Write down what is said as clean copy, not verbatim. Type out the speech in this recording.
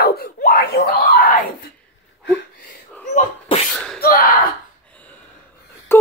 Why are you alive?